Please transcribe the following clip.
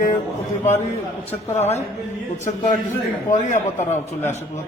প্রতিবারই উচ্ছেদ করা হয়, উচ্ছেদ করার কিছুদিন পরেই আবার তারা চলে আসে।